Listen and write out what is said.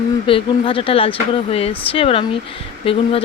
বেগুন ভাজাটা লালচে করে হয়ে এসছে। এবার আমি বেগুন ভাজা।